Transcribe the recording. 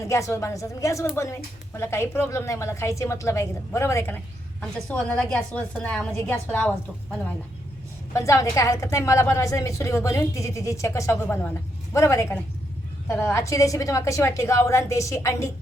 गॅसवर बनवायचं तर मी गॅसवर बनवेन, मला काही प्रॉब्लेम नाही. मला खायचे मतलब आहे एकदम, बरोबर आहे का नाही? आमच्या सुवर्णाला गॅसवरचं नाही, म्हणजे गॅसवर आवडतो बनवायला. पण जाऊ दे, काय हरकत नाही. मला बनवायचं नाही, मी चुलीवर बनवेन. तिची तिची इच्छा कशावर बनवायला, बरोबर आहे का नाही? तर आजची रेसिपी तुम्हाला कशी वाटली, गावरान देशी अंडी?